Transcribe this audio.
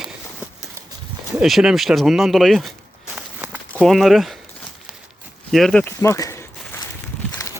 Eşelemişler. Ondan dolayı kovanları yerde tutmak.